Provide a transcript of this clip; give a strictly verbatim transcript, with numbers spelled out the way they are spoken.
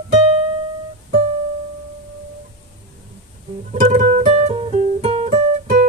(no speech)